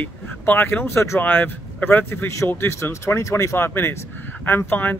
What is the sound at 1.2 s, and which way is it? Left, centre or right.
Speech, left.